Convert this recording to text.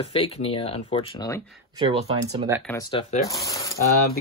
Fake Nya, unfortunately. I'm sure we'll find some of that kind of stuff there.